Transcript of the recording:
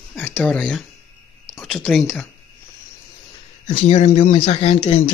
A esta hora ya, 8:30. El Señor envió un mensaje antes de entrar.